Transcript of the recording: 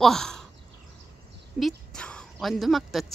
와, 밑 원두막도.